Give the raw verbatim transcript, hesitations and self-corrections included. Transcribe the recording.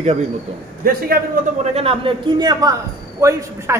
গাভীর মতো, দেশি গাভীর মতো মনে করেন আপনি কিনে ওই।